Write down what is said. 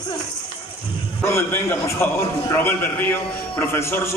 Rommel, venga, por favor. Rommel Berrío, profesor.